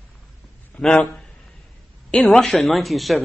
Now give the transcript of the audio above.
Now, in Russia in